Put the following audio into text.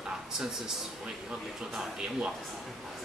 啊，甚至所谓以后可以做到联网。